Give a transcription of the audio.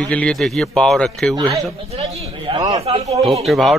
के लिए देखिए पाव रखे हुए हैं सब, थोक के भाव।